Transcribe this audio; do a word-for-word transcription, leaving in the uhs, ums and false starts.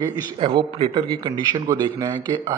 इस एवोपरेटर की कंडीशन को देखना है कि।